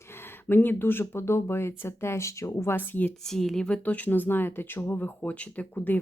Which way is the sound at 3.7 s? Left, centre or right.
Left.